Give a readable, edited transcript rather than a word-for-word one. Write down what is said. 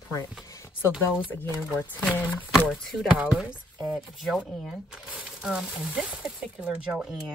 Print. So those again were 10 for $2 at Joann. And this particular Joann.